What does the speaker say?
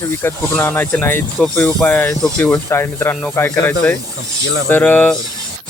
विकत कुठून आणायचे नाहीत. सोपे उपाय आहे, सोपी गोष्ट आहे मित्रांनो. काय करायचं आहे तर?